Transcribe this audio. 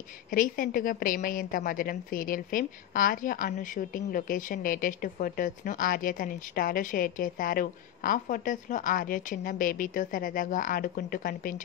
రీసెంట్గా Prema Entha Madhuram serial fame Arya Anu shooting location latest ఫొటోస్ను Arya తన ఇన్స్టాలో share చేశారు. ఆ ఫొటోస్లో ఆర్య చిన్న బేబీతో సరదాగా ఆడుకుంటూ కనిపించారు.